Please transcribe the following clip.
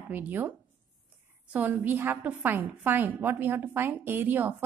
Video. So we have to find what we have to find, area of